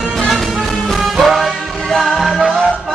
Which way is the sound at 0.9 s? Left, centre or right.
Centre.